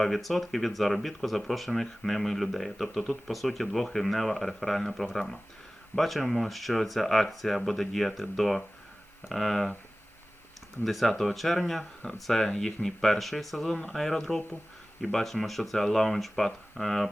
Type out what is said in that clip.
2% від заробітку запрошених ними людей. Тобто тут, по суті, двохрівнева реферальна програма. Бачимо, що ця акція буде діяти до 10 червня, це їхній перший сезон аеродропу. І бачимо, що це Launchpad.